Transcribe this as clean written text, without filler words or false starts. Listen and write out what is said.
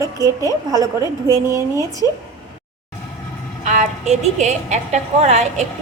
কেটে ভালো করে ধুয়ে নিয়ে নিয়েছি। আর এদিকে একটা কড়াই একটু